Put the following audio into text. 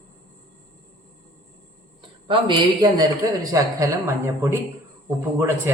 അപ്പം വേവിക്കാൻ നേരത്തെ ഒരു ശകലം മഞ്ഞൾപ്പൊടി ഉപ്പും കൂടെ.